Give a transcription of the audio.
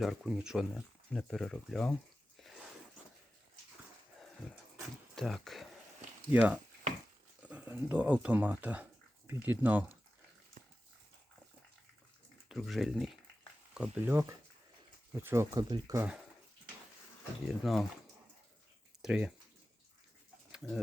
Солярку нічого не переробляв. Так, я до автомата під'єднав трьохжильний кабельок. До цього кабелька під'єднав три.